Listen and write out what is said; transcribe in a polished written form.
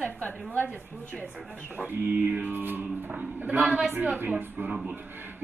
В кадре, молодец, получается хорошо. И Два на грамотно провели восьмерку. тренерскую работу.